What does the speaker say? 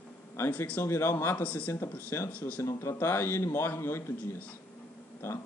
A infecção viral mata 60% se você não tratar e ele morre em 8 dias, tá?